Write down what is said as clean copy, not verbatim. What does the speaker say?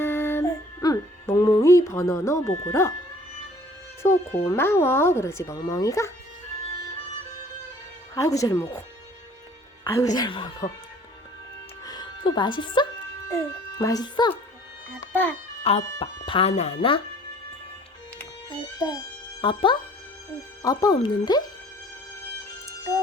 응, 멍멍이 바나나 먹어라. 소 고마워. 그러지 멍멍이가. 아이고 잘 먹어. 아이고 잘 먹어. 소 맛있어? 응. 맛있어? 아빠. 아빠 바나나? 아빠. 아빠? 응. 아빠 없는데?